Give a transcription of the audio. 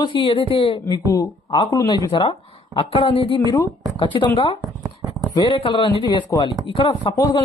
ఏదైతే మీకు ఆకులు ఉన్నాయి చూసారా, అక్కడ అనేది మీరు ఖచ్చితంగా వేరే కలర్ అనేది వేసుకోవాలి. ఇక్కడ సపోజ్గా.